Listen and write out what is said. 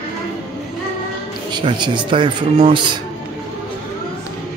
Și acesta e frumos.